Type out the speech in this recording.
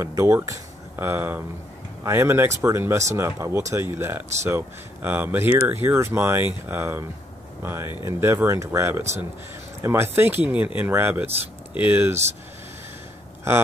A dork. I am an expert in messing up, I will tell you that. So, but here's my endeavor into rabbits, and my thinking in rabbits is.